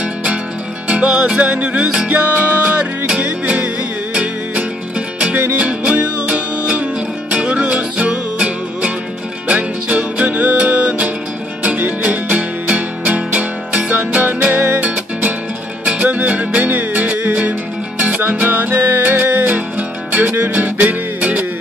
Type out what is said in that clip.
Bazen rüzgar gibiyim, benim huyum kurusun, ben çılgının biriyim. Sana ne ömür benim, sana ne gönül benim.